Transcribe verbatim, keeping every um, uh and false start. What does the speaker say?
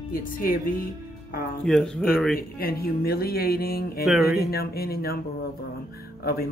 It's heavy. Um, Yes, very. It, and humiliating, and Very. any, num- any number of um, of